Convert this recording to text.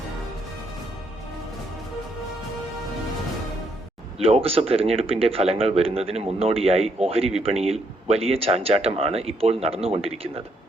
ലോക്സഭ തെരഞ്ഞെടുപ്പിന്റെ ഫലങ്ങൾ വരുന്നതിന് മുന്നോടിയായി ഓഹരി വിപണിയിൽ വലിയ ചാഞ്ചാട്ടം ആണ് ഇപ്പോൾ നടന്നുകൊണ്ടിരിക്കുന്നത്.